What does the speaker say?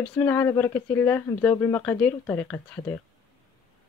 بسم الله على بركة الله، نبداو بالمقادير وطريقه التحضير.